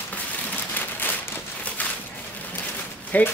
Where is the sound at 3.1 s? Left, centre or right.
Left.